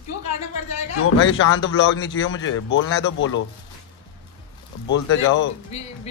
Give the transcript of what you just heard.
क्यों काटना पड़ जाएगा? क्यों भाई, शांत व्लॉग नहीं चाहिए मुझे, बोलना है तो बोलो, बोलते जाओ।